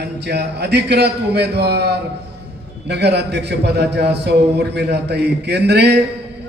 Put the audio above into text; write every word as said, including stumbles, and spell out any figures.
यांच्या अधिकृत उमेदवार नगराध्यक्षपदाच्या सौ उर्मिलाताई केंद्रे.